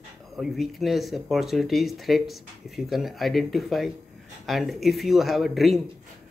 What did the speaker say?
Weakness, opportunities, threats, if you can identify, and if you have a dream.